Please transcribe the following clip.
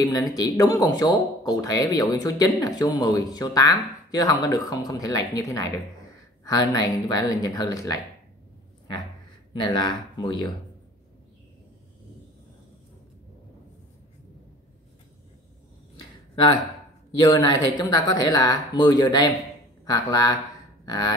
Nên nó chỉ đúng con số cụ thể, ví dụ như số 9 hoặc số 10, số 8, chứ không có được, không thể lệch như thế này được. Hơi này như vậy là nhìn hơi lệch lệch. Này là 10 giờ. Rồi giờ này thì chúng ta có thể là 10 giờ đêm hoặc là